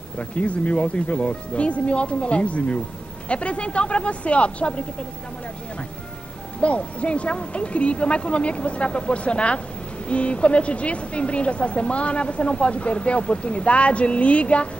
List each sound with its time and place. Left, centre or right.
0.2 s a woman's voice: left
6.6 s a woman's voice: left